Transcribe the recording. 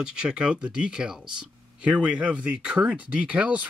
Let's check out the decals. Here we have the current decals.